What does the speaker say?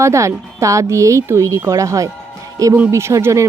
উপাদান তা দিয়েই তৈরি করা হয় এবং বিসর্জনের।